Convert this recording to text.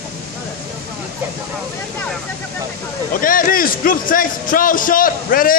Okay, this is group 6 trial shot. Ready?